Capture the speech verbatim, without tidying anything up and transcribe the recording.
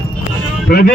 Pradeep.